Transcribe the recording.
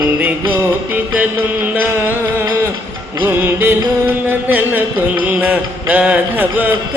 గోపికలున్నా గుండెలోన నెలకొన్న రాధ.